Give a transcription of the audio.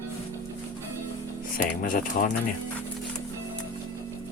แสงมันสะท้อนนะเนี่ย